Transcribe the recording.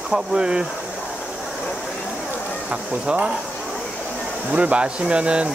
컵을 갖고선 물을 마시면은.